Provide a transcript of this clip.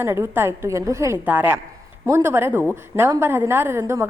ನಡೆಯುತ್ತಾ ಇತ್ತು ಎಂದು ಹೇಳಿದ್ದಾರೆ. ಮುಂದುವರೆದು ನವೆಂಬರ್ 16ರಂದು.